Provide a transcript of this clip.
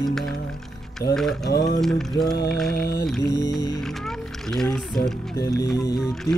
तर अनुग्रहले यही सत्यले।